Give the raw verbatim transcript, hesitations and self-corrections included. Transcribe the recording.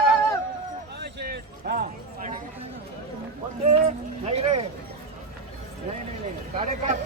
हा. कोणते? नाही रे, नाही नाही नाही साडेपाच.